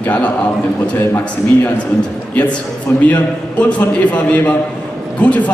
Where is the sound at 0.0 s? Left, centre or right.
Left.